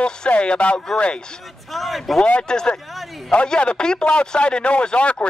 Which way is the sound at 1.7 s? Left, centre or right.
Centre.